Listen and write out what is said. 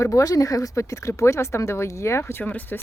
Мир Божий, нехай Господь підкріпить вас там, де ви є. Хочу вам розповісти.